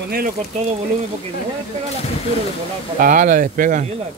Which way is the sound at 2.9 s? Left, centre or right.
Right.